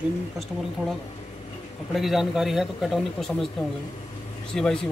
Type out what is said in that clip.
In customer को थोड़ा कपड़े की जानकारी है तो कैटोनिक को समझते होंगे, CYC।